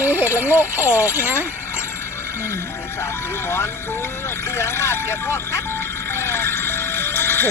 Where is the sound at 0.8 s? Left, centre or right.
Left.